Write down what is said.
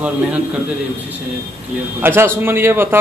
और मेहनत करते रहिए, उसी से क्लियर हो। अच्छा सुमन, ये बताओ।